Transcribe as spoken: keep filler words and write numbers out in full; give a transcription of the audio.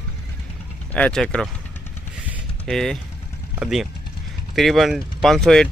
ए check करो, ये अद्धियाँ तकरीबन पाँच सौ।